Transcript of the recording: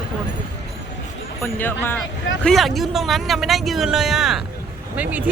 คน คนเยอะมาก คืออยากยืนตรงนั้นยังไม่ได้ยืนเลยอ่ะ ไม่มีที่